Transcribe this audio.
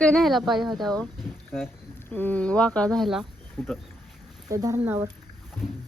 तिकडे न्यायला पाहिजे होता हो. काय? वाकळा झाला. कुठं? त्या धरणावर.